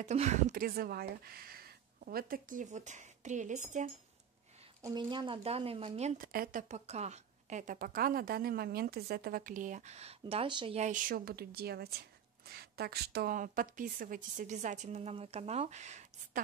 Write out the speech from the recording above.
Этому призываю. Вот такие вот прелести. У меня на данный момент это пока. Это пока на данный момент из этого клея. Дальше я еще буду делать. Так что подписывайтесь обязательно на мой канал.